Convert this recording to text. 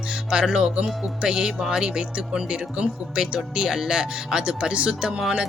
பரலோகம் குப்பையை வாரி வைத்துக் கொண்டிருக்கும் குப்பை தொட்டி அல்ல. அது பரிசுத்தமான.